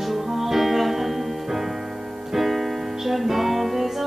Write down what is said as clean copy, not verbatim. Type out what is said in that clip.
Jour en vain, je m'en vais.